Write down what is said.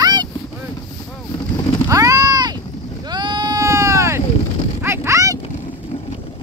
All right. Good. Hey, hey.